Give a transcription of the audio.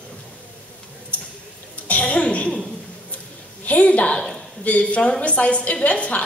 Hej där! Vi från Resize UF här.